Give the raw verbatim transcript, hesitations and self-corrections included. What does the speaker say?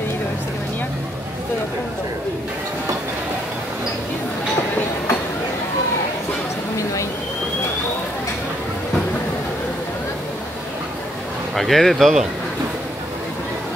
Pedido este que venía todo junto. Está comiendo ahí. Aquí hay de todo.